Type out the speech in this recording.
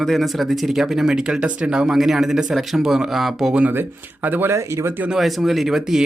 എന്ന് ശ്രദ്ധിച്ചിരിക്കുക. പിന്നെ മെഡിക്കൽ ടെസ്റ്റ് ഉണ്ടാവും. അങ്ങനെയാണ് ഇതിന്റെ സെലക്ഷൻ പോകുന്നത്. അതുപോലെ 21 വയസ്സ് മുതൽ 27